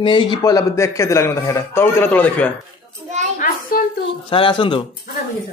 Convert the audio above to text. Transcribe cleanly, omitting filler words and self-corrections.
ନେଇକି ପଳେଇଲା, ଦେଖେଇଦେଲା କିନ୍ତୁ ସେଇଟା। ତଳୁ ଚାଲ, ତଳ ଦେଖିବା। ଆସନ୍ତୁ। ସାର୍ ଆସନ୍ତୁ।